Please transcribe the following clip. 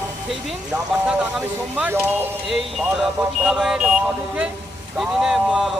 সেই দিন অর্থাৎ আগামী সোমবার এই প্রতীক্ষালয়ের সম্মুখে যেদিনে।